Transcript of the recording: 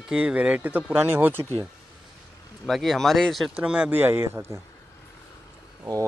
की वैरायटी तो पुरानी हो चुकी है, बाकी हमारे क्षेत्र में अभी आई है साथियों। और।